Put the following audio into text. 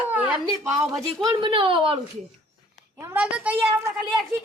એમની પાવભાજી કોણ બનાવવા વાળું છે? હમણાં તો તૈયાર, હમણાં ખાલી એક.